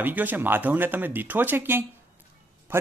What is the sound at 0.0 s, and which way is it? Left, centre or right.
Speech, right.